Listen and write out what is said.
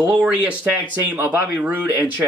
Glorious tag team of Bobby Roode and Chad